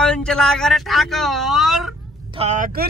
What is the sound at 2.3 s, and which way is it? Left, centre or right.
Speech, right.